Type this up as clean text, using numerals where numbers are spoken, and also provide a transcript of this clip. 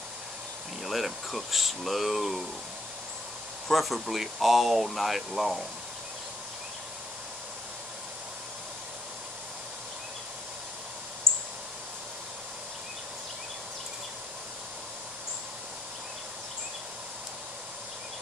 And you let them cook slow, preferably all night long.